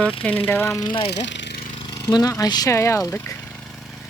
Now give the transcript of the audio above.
Böğürtlenin devamındaydı. Bunu aşağıya aldık.